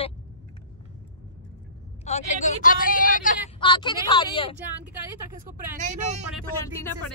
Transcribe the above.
आंखें दिखा रही है, जान के कर रही है ताकि इसको प्रैंक ना पड़े, पेनल्टी ना पड़े।